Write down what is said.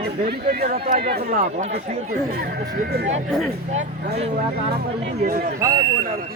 দেরি করিয়ে যত আইবা তো লাভ, অঙ্ক শিওর করে। তাহলে আর একবার উঠে।